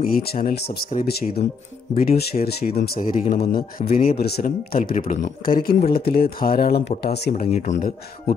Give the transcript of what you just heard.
ഈ channel subscribe ചെയ്തും video share ചെയ്തും സഹകരിക്കണമെന്ന് വിനയപുരസരം താല്പര്യപ്പെടുന്നു. കരിക്കിൻ വെള്ളത്തിൽ ധാരാളം പൊട്ടാസ്യം അടങ്ങിയിട്ടുണ്ട്.